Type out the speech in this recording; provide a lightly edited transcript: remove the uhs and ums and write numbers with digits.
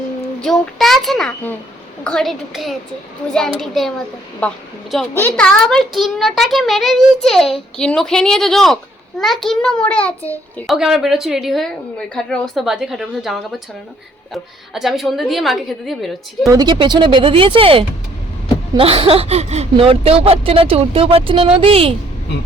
জোঁকটা আছে না, ঘরে ঢুকে গেছে পূজা আন্টিদের মতো। বাহ, যাও। দিয়ে তাও আবার কিন্নটাকে মেরে দিয়েছে। কিন্ন খেয়ে নিয়েছে জোঁক? না, কিন্ন মরে আছে। ওকে, আমরা বেরোচ্ছি রেডি হয়ে। খাটের অবস্থা বাজে, খাটের অবস্থা জামা কাপড় ছাড়ানো। আচ্ছা, আমি সন্ধ্যে দিয়ে মাকে খেতে দিয়ে বেরোচ্ছি। ওদিকে পেছনে বেঁধে দিয়েছে না, নড়তেও পারছে না, চড়তেও পারছে না নদী।